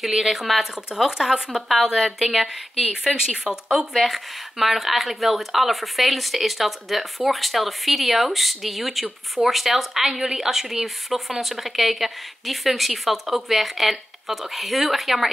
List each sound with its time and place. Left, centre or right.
0.3 s a woman's voice: centre
1.5 s a woman's voice: centre; by 3.5 s right
4.0 s a woman's voice: centre